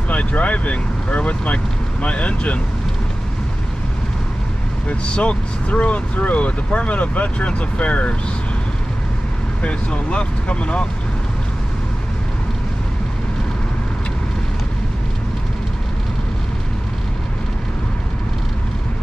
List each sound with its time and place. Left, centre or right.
0.1 s speech: left
4.8 s speech: left
9.6 s speech: left